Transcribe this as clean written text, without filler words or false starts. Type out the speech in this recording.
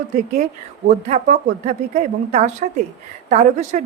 থেকে অধ্যাপক, অধ্যাপিকা এবং তার সাথে তারকেশ্বর।